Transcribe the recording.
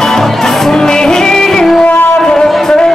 For me, you are the